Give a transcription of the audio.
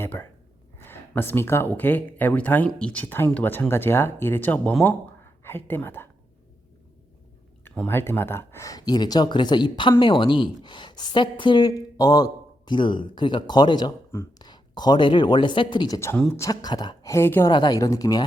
맞습니까? 오케이. Every time, each time도 마찬가지야. 이해됐죠? 뭐뭐 할 때마다. 뭐뭐 할 때마다. 이해됐죠? 그래서 이 판매원이 settle a deal. 그러니까 거래죠. 거래를 원래 settle이 이제 정착하다, 해결하다 이런 느낌이야.